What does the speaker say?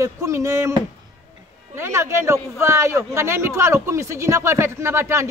11, naye nagenda okuvaayo nga n'emitwalo 10 sigina, kuba twali tetunabatandika.